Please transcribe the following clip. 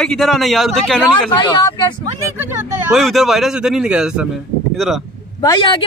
किधर आना यार, उधर कैमरा नहीं कर सकता। नहीं कुछ होता यार। ओए उधर वायरस उधर नहीं निकला रास्ता में, इधर आ। भाई आगे।